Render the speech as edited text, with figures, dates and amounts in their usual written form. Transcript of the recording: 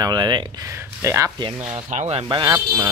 Nào là lấy áp thì em tháo ra em bán áp, mà.